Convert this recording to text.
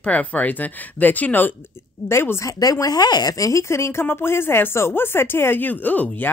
Paraphrasing that, you know, they went half and he couldn't even come up with his half. So what's that tell you? Ooh, y'all.